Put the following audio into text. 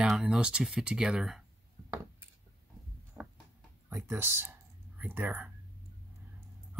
Down, and those two fit together like this right there.